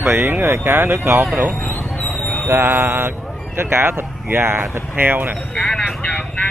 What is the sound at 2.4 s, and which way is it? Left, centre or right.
Speech, right.